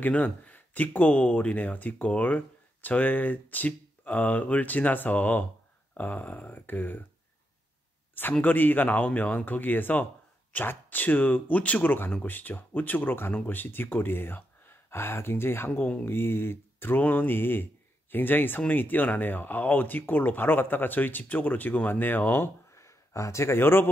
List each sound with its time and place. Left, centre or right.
0.0 s speech: left
8.1 s speech: left
22.8 s speech: left